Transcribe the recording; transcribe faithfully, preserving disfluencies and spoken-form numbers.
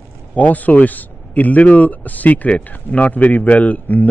Also, it's a little secret, not very well known.